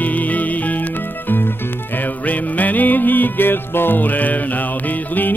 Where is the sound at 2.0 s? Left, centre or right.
Left.